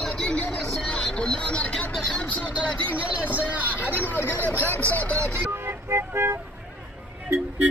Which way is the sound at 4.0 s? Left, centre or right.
Left.